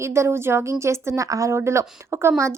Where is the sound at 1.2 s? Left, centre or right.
Right.